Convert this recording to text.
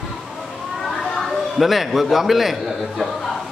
Udah nih, gua ambil nih. Ya, siap.